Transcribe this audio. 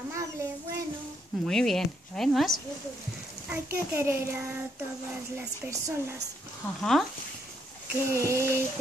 Amable, bueno. Muy bien. A ver, más. Hay que querer a todas las personas. Ajá. Que.